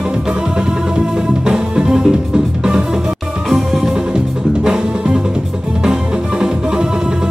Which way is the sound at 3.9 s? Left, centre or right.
Centre.